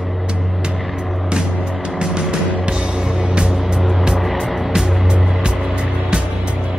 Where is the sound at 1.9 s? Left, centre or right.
Right.